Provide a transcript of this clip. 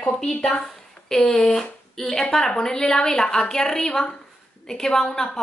Copita es para ponerle la vela aquí arriba, es que va una para